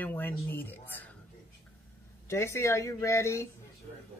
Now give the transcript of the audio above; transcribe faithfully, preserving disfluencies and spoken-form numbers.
When needed. J C, are you ready?